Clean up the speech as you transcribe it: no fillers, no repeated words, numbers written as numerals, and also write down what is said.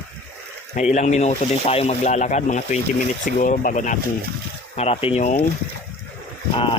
May ilang minuto din tayo maglalakad, mga 20 minutes siguro bago natin marating yung